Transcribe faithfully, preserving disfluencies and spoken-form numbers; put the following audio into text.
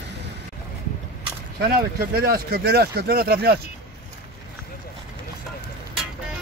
Sen abi kökleri aç, kökleri aç, kökleri etrafını aç.